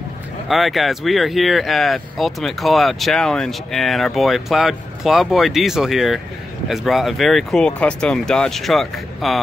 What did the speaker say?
All right, guys, we are here at Ultimate Callout Challenge, and our boy Plowboy Diesel here has brought a very cool custom Dodge truck.